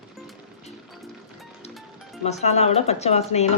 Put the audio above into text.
மசாலாவோட பச்சை வாசனையெல்லாம்.